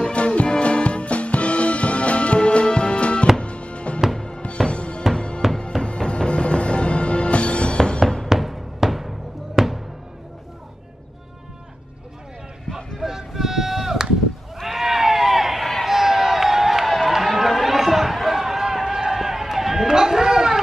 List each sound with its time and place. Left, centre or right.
0.0 s music: left
5.4 s music: centre
5.8 s music: left
7.7 s music: left
8.3 s music: centre
12.7 s a sound: centre
14.8 s run: centre
15.8 s a sound: centre
17.1 s run: centre
19.9 s a sound: centre